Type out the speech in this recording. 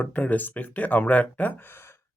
রেসপেক্টে আমরা একটা